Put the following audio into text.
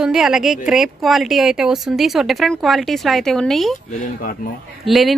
ఉంది. అలాగే crepe quality అయితే వస్తుంది. సో డిఫరెంట్ క్వాలిటీస్లో అయితే ఉన్నాయి. Linen cotton. Linen.